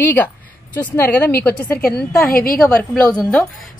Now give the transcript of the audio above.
హెవీగా చూస్తున్నారు కదా, మీకు వచ్చేసరికి ఎంత హెవీగా వర్క్ బ్లౌజ్ ఉందో.